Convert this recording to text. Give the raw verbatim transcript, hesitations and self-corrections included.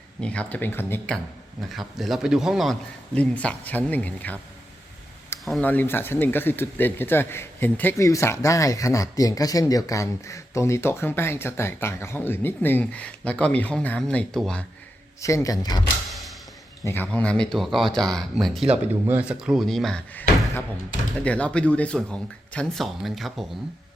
นี่ครับจะเป็น connect กันนะครับ เดี๋ยวเราไปดูห้องนอนริมสระชั้นหนึ่งกันครับ ห้องนอนริมสระชั้นหนึ่งก็คือจุดเด่นก็จะเห็น take view สระได้ขนาดเตียงก็เช่นเดียวกัน ตรงนี้โต๊ะเครื่องแป้งจะแตกต่างกับห้องอื่นนิดนึง แล้วก็มีห้องน้ำในตัวเช่นกันครับนี่ครับห้องน้ำในตัวก็จะเหมือนที่เราไปดูเมื่อสักครู่นี้มานะครับผมแล้วเดี๋ยวเราไปดูในส่วนของชั้น สอง กันครับผม